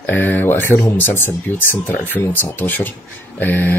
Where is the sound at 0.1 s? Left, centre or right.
Left.